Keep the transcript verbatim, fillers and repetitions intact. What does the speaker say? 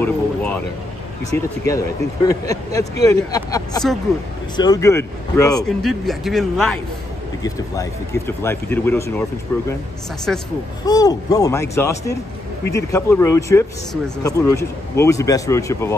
Potable water. We say that together. I think we're, that's good. Yeah. So good. So good, bro. Because indeed we are giving life. The gift of life, the gift of life. We did a Widows and Orphans program. Successful. Oh, bro, am I exhausted? We did a couple of road trips. So A couple of road trips. What was the best road trip of all?